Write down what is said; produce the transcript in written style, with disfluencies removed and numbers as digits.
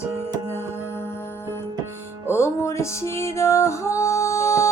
ও মুর্শিদ।